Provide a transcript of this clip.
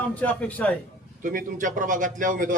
आमची अपेक्षा आहे. तुम्ही तुमच्या प्रभागातल्या उमेदवार.